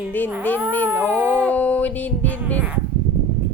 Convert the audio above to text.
ดิ้น ดิ้น ดิ้น โอ้ย ดิ้น ดิ้น ดิ้น